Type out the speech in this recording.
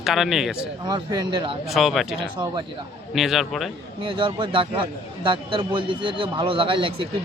কারা নিয়ে গেছে? আমার ফ্রেন্ডেরা। সহপাঠীরা? হ্যাঁ, সহপাঠীরা। নিয়ে যাওয়ার পরে? নিয়ে যাওয়ার পর ডাক্তার বলতেছে যে ভালো জায়গায় লাগছে, একটু।